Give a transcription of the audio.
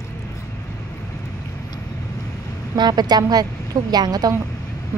มาประจำค่ะ ทุกอย่างก็ต้อง